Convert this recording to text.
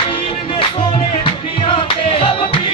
پیر نیں سوہنے دنیا تے۔ سب۔